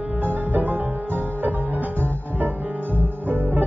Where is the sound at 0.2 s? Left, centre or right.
Right.